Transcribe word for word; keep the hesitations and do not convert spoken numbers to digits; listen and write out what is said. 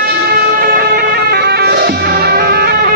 (no speech)